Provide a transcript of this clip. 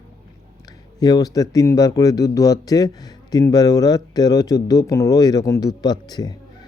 এই অবস্থায় তিনবার করে দুধ দোয়াচ্ছে, তিনবারে ওরা 13, 14, 15 এরকম দুধ পাচ্ছে।